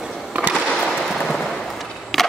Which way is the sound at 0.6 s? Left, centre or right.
Centre.